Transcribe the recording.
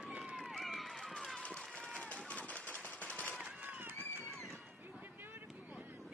You can do it if you want.